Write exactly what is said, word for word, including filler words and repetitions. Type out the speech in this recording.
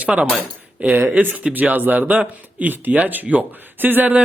Var ama e, eski tip cihazlarda ihtiyaç yok. Sizlerden